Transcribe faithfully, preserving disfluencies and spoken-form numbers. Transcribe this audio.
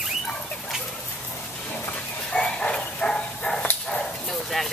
No, that.